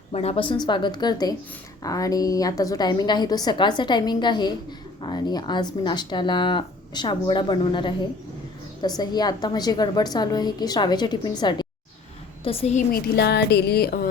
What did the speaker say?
मनापासून स्वागत करते. आणि आता जो टायमिंग आहे तो सकाळचा टायमिंग आहे आणि आज मी नाश्त्याला शाबूवडा बनवणार आहे. तसंही आता माझी गडबड चालू आहे की श्राव्याच्या टिफिनसाठी. तसंही मी तिला डेली.